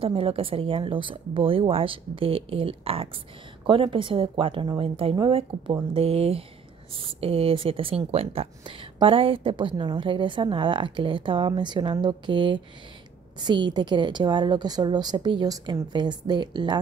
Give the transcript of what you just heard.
También lo que serían los body wash de el Axe con el precio de $4.99, cupón de 7.50. Para este pues no nos regresa nada. Aquí les estaba mencionando que si te quieres llevar lo que son los cepillos en vez de las